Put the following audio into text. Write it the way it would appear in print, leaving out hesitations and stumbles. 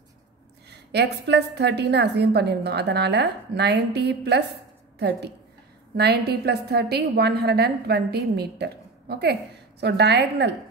X plus 30ன்னு assume பண்ணியிருந்தோம். அதனால் 90 plus 30, 90 plus 30, 120 meter. Okay, so diagonal.